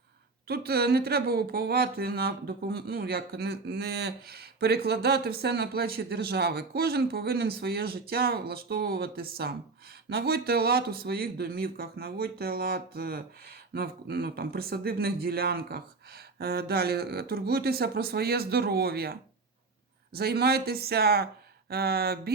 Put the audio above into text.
Тут не треба уповати на допомогу, ну, як не перекладати все на плечі держави. Кожен повинен своє життя влаштовувати сам. Наводьте лад у своїх домівках, наводьте лад ну, там, присадибних ділянках. Далі, турбуйтеся про своє здоров'я, займайтеся.